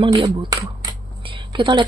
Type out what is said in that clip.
Dia butuh. Kita lihat.